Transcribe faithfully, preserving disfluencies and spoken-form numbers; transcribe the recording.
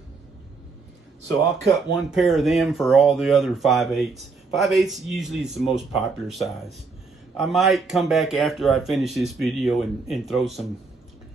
So I'll cut one pair of them for all the other five eighths. five eighths usually is the most popular size. I might come back after I finish this video and, and throw some.